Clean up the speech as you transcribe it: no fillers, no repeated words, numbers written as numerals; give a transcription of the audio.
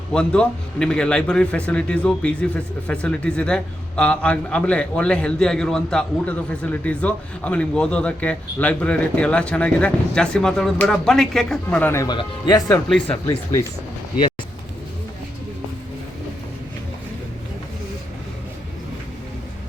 ಒಂದು ನಿಮಗೆ library facilities, PG facilities ಇದೆ. ಆಮೇಲೆ ಒಳ್ಳೆ ಹೆಲ್ದಿ ಆಗಿರುವಂಥ ಊಟದ ಫೆಸಿಲಿಟೀಸು, ಆಮೇಲೆ ನಿಮ್ಗೆ ಓದೋದಕ್ಕೆ ಲೈಬ್ರರಿ ಐತಿ, ಎಲ್ಲ ಚೆನ್ನಾಗಿದೆ. ಜಾಸ್ತಿ ಮಾತಾಡೋದು ಬೇಡ, ಬನ್ನಿ ಕೇಕ್ ಕಟ್ ಮಾಡೋಣ ಇವಾಗ. Yes sir, please sir, please, please, yes.